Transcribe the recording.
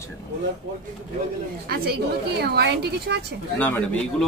আচ্ছা, এগুলো কি ওয়ারেন্টি কিছু আছে? না ম্যাডাম, এইগুলো।